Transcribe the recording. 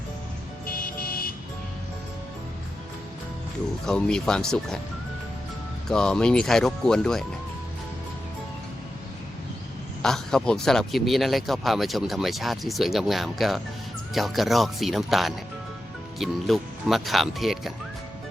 ดูเขามีความสุขฮะ ก็ไม่มีใครรบกวนด้วยนะ อ่ะครับผมสำหรับคลิปนี้นะเล็กก็พามาชมธรรมชาติที่สวยงามๆก็เจ้ากระรอกสีน้ำตาลฮะ กินลูกมะขามเทศกัน